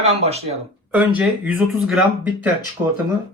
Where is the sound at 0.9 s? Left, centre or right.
Centre.